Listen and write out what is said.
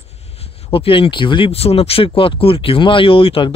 Opieńki w lipcu na przykład, kurki w maju i tak